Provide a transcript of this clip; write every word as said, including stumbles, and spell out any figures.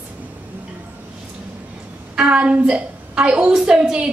And I also did.